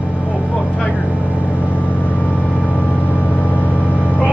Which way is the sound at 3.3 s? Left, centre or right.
Left.